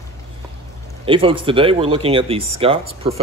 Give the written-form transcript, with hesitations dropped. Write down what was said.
Hey folks, today we're looking at the Scott's